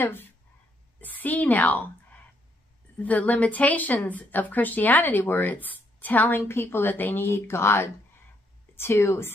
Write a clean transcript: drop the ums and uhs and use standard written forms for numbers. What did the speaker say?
Of see now the limitations of Christianity, where it's telling people that they need God to